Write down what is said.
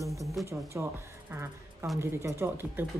Belum tentu cocok. Nah, kawan kito cocok, kito pun.